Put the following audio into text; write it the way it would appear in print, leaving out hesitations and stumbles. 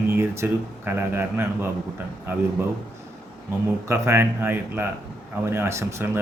അംഗീകരിച്ചൊരു കലാകാരനാണ് ബാബുക്കുട്ടൻ. ആവിർഭവ് മമ്മൂക്ക ഫാൻ ആയിട്ടുള്ള അവന് ആശംസകൾ.